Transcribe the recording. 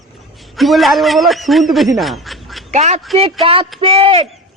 কি বললে আরে বলো, শুনতে পেছি না। কার্তিক, কার্তিক।